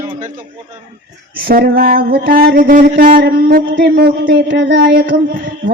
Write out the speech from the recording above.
સર્વાવતાર ધર્તારમ મુક્તિ મુક્તિ પ્રદાયકમ.